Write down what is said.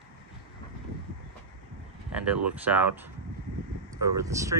And it looks out over the street.